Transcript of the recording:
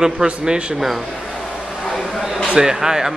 Impersonation now. Say hi, I'm